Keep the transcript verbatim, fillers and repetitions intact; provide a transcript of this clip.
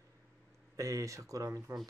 És akkor, amint mondtam,